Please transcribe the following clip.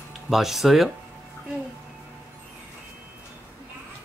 맛있어요? 응.